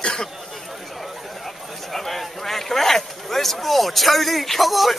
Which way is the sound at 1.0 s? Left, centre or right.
Centre.